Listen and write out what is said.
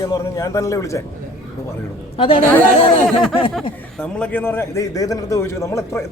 എന്ന് പറഞ്ഞാൽ ഞാൻ തന്നെയല്ലേ വിളിച്ചേ? ഇത് പറയണു. നമ്മളൊക്കെ എന്ന് പറഞ്ഞാൽ ഇത് ഇദ്ദേഹത്തിന്റെ അടുത്ത് ചോദിച്ചു, നമ്മൾ എത്ര.